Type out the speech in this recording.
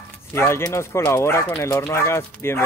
Si alguien nos colabora con el horno a gas, bienvenido.